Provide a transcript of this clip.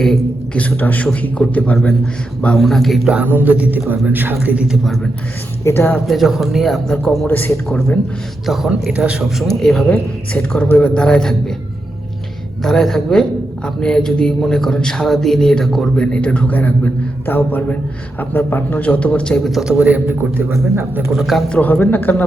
কিছুটা সুখী করতে পারবেন বা ওনাকে একটু আনন্দ দিতে পারবেন, শান্তি দিতে পারবেন। এটা আপনি যখন নিয়ে আপনার কোমরে সেট করবেন, তখন এটা সবসময় এভাবে সেট করার পর এবার দাঁড়ায় থাকবে, দাঁড়ায় থাকবে। আপনি যদি মনে করেন সারাদিনই এটা করবেন, এটা ঢুকায় রাখবেন, তাও পারবেন। আপনার পার্টনার যতবার চাইবে ততবারই আপনি করতে পারবেন। আপনার কোনো কান্ত্র হবেন না, কারণ।